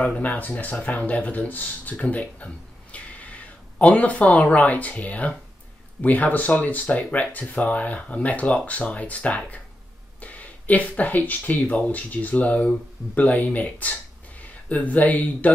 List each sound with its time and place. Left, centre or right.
0.2 s speech: left